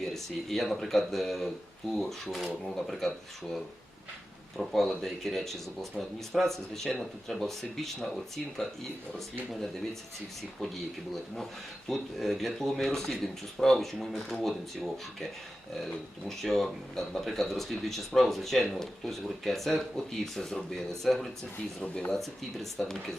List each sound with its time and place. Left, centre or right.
0.0 s speech: centre
4.9 s speech: centre
10.6 s speech: centre
22.2 s speech: centre